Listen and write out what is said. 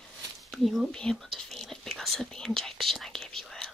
But you won't be able to feel it because of the injection I gave you earlier.